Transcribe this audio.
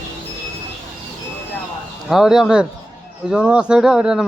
হ্যাঁ, ওটি আপনার ওই জন্য আছে, ওইটা।